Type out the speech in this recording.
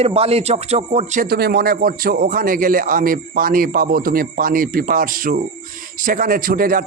বালি চকচক করছে, তুমি মনে করছো ওখানে গেলে আমি পানি পাবো, তুমি পানি পিপাসু, সেখানে ছুটে।